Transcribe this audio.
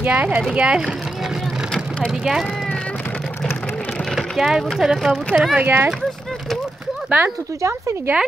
Gel hadi gel. Hadi gel. Gel bu tarafa, bu tarafa gel. Ben tutacağım seni, gel.